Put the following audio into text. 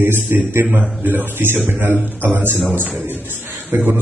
Este tema de la justicia penal avance en Aguascalientes.